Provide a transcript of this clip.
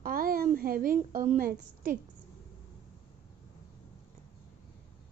I am having a matchsticks.